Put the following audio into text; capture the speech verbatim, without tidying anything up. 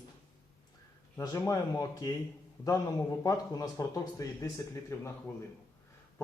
Нажимаємо ОК. В даному випадку у нас проток стоїть десять літрів на хвилину.